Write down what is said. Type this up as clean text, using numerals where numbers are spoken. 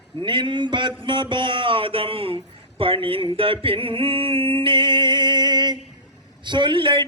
நின் பத்மபாதம் பணிந்த பின்னே சொல்ல.